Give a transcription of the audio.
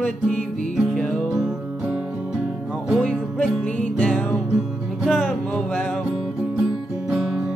A TV show. I always break me down and come around.